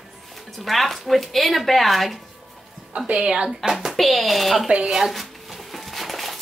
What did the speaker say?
It's wrapped within a bag. A bag. A bag. A bag.